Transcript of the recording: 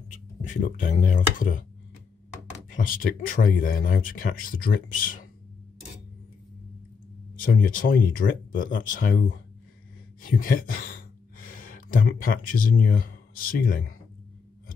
If you look down there, I've put a plastic tray there now to catch the drips. It's only a tiny drip, but that's how you get damp patches in your ceiling. A